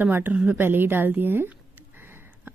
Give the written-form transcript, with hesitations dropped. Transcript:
टमाटर हमने पहले ही डाल दिए हैं।